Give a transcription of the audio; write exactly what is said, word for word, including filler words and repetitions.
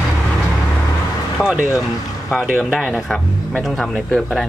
ท่อเดิมวาล์วเดิมได้นะครับไม่ต้องทำอะไรเพิ่มก็ได้